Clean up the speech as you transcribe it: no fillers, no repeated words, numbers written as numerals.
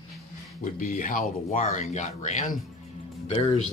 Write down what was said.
Would be how the wiring got ran. There's